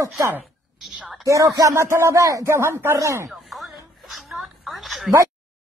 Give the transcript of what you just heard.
कर, तेरो क्या मतलब है जब हम कर रहे हैं भाई।